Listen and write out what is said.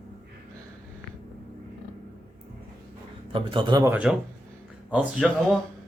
Tabii tadına bakacağım. Az sıcak ama.